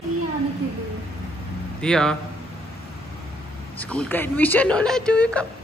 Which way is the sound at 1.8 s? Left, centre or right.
Centre.